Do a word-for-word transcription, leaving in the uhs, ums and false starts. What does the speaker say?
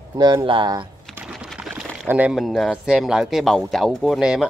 Nên là anh em mình xem lại cái bầu chậu của anh em á.